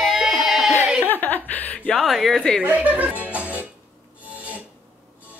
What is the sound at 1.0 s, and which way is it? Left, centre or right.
Chuckle, left.